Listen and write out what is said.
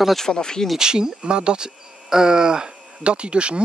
Kan het vanaf hier niet zien, maar dat hij dus